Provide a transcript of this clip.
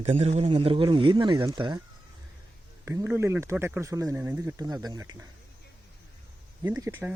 గందరగోళం గందరగోళం ఏందన్న ఇదంతా? బెంగళూరులో ఇలాంటి తోట ఎక్కడ చూడలేదు నేను. ఎందుకు ఇట్టుందో అర్థం కావట్లా. ఎందుకు ఇట్లా?